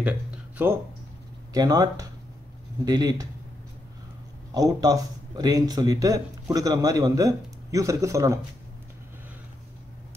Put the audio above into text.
So cannot delete out of range சொல்லிட்டு கொடுக்குற மாதிரி வந்து யூசருக்கு சொல்லணும்.